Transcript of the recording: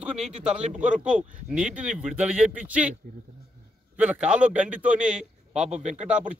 నీటి తరలింపు కొరకు నీటిని విడుదల చేపించి వీళ్ళ కాలువ గండితోని పాపం వెంకటాపురం.